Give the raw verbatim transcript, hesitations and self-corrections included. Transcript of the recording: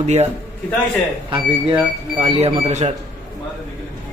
দিয়া কিতা হয়েছে? হাফিজিয়া আলিয়া মাদ্রাসার।